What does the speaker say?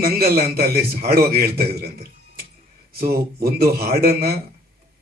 ನಂಗಲ್ಲ ಅಂತ ಅಲ್ಲಿ ಹಾಡುವಾಗ ಹೇಳ್ತಾ ಇದ್ರಂತೆ. ಸೊ ಒಂದು ಹಾಡನ್ನ.